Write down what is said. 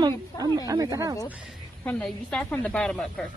I'm at the house. You start from the bottom up first.